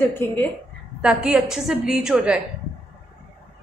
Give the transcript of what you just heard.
रखेंगे ताकि अच्छे से ब्लीच हो जाए।